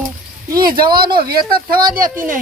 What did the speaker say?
ઈ જવાનો વેત જ થવા દેતી નહીં.